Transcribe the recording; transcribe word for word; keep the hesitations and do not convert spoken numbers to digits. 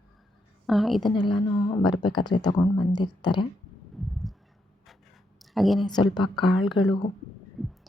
ಇದನ್ನೆಲ್ಲನೂ ಬರಬೇಕಾದ್ರೆ ತೊಗೊಂಡು ಬಂದಿರ್ತಾರೆ. ಹಾಗೆಯೇ ಸ್ವಲ್ಪ ಕಾಳುಗಳು.